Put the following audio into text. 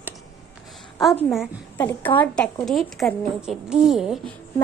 अब मैं पहले कार्ड डेकोरेट करने के लिए।